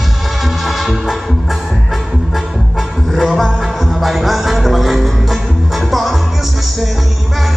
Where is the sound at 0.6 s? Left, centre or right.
Centre.